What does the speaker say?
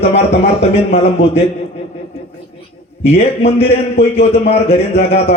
तमार तमार तमेन मालम बहुतेक। एक मंदिरेन कोई केवच मार घरेन जागा तो।